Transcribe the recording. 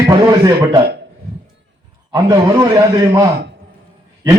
படுகொலை செய்யப்பட்டார். அந்த ஒருவர் யார் தெரியுமா?